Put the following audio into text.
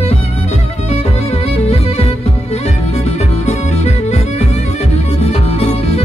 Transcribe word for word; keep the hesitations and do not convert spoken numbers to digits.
(no speech)